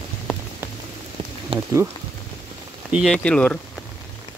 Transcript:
Aduh. Piye iki, Lur?